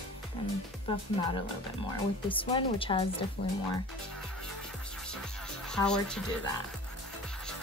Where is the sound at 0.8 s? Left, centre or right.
Centre.